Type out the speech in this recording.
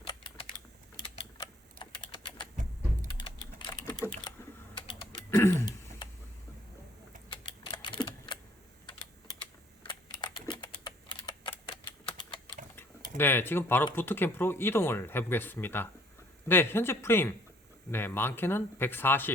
네, 지금 바로 부트캠프로 이동을 해보겠습니다. 네, 현재 프레임, 네, 많게는 140.